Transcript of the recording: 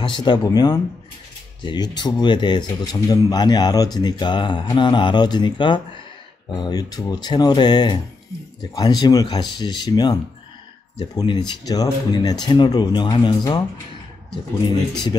하시다 보면 이제 유튜브에 대해서도 점점 많이 알아지니까, 하나하나 알아지니까 유튜브 채널에 이제 관심을 가지시면 이제 본인이 직접 본인의 채널을 운영하면서 이제 본인이 집에.